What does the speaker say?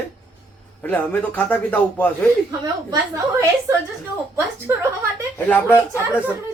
એટલે અમે તો ખાતા પીતા ઉપવાસ હોય. અમે ઉપવાસ ના, હું એ જ સોચું છું કે ઉપવાસ છોડવા માટે એટલે આપણે.